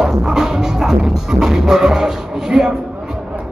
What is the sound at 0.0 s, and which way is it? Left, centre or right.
Music, centre.